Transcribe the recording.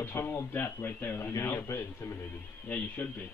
Tunnel of death right there. I'm getting a bit intimidated. Yeah, you should be.